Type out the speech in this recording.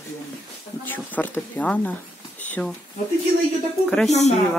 Ничего, фортепиано. Все красиво.